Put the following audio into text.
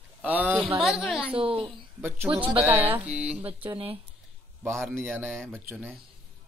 के बारे में। तो बच्चों कुछ बताया कि बच्चों ने बाहर नहीं जाना है बच्चों ने।